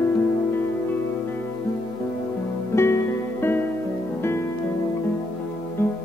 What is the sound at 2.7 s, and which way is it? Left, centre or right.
Music, left.